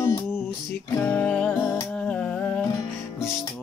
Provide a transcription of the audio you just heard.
Musika. Gusto.